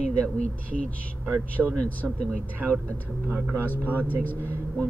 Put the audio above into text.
That we teach our children, something we tout across politics. When